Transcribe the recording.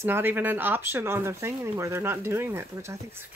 It's not even an option on their thing anymore. They're not doing it, which I think is